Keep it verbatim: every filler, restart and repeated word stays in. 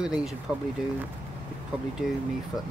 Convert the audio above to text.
Of these would probably do would probably do me for.